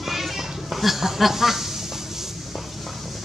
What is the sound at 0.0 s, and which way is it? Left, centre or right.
Goat, centre.